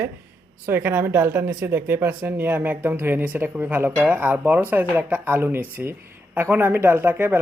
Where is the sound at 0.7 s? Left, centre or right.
Right.